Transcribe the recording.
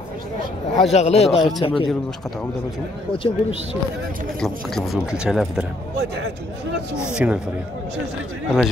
حاجة غليظة. آخر الثمن ديالهم باش قطعوهم دابا نتوما؟ تنقولوا 60. كطلبوا فيهم 3000 درهم، 60000 ريال. أنا.